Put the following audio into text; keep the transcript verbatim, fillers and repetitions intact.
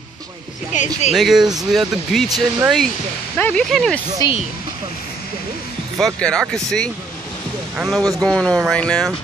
You can't see. Niggas, we at the beach at night. Babe, you can't even see. Fuck that, I can see. I know what's going on right now.